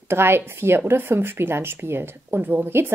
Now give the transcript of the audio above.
3, 4 oder 5 Spielern spielt. Und worum geht's?